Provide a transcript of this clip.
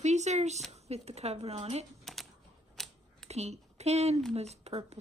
Tweezers with the cover on it. Pink pen with purple.